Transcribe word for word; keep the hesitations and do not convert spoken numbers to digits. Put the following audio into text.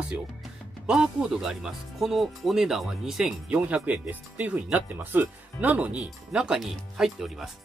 ますよ。バーコードがあります。このお値段はにせんよんひゃくえんです。っていう風になってます。なのに、中に入っております。